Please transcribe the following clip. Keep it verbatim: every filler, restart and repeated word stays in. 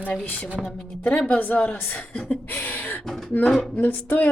Навіщо вона мені треба зараз? Ну, не встояла.